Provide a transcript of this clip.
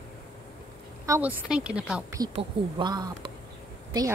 I was thinking about people who rob. They